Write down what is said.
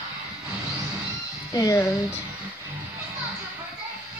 And.